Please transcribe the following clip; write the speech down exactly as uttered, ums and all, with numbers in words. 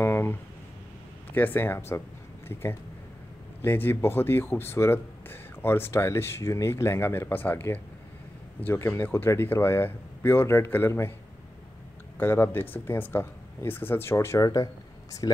कैसे हैं आप सब? ठीक हैं। लें जी, बहुत ही खूबसूरत और स्टाइलिश यूनिक लहंगा मेरे पास आ गया है जो कि हमने खुद रेडी करवाया है, pure red colour में। कलर आप देख सकते हैं इसका। इसके साथ शॉर्ट शर्ट है। इसकी।